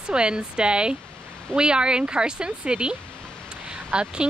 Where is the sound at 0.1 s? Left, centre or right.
Right.